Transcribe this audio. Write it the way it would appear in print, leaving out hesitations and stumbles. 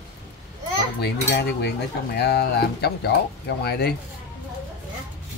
Con Quyền đi ra đi Quyền, để cho mẹ làm chống chỗ, ra ngoài đi.